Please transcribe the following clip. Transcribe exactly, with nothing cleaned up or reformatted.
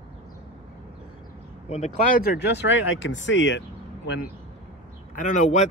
When the clouds are just right, I can see it. When I don't know what